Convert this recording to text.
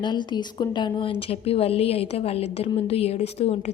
తీసుకుంటాను అని చెప్పి వల్లి అయితే వాళ్ళిద్దరి ముందు ఏడుస్తూ ఉంటుంది.